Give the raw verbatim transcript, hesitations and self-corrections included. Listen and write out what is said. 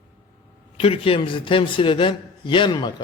Türkiye'mizi temsil eden Yenmak.